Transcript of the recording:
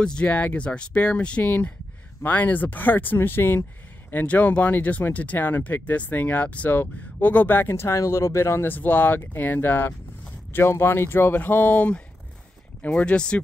Jag is our spare machine. Mine is a parts machine. And Joe and Bonnie just went to town and picked this thing up. So we'll go back in time a little bit on this vlog. And Joe and Bonnie drove it home, and we're just super